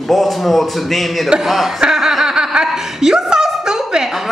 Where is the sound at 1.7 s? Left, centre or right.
Centre.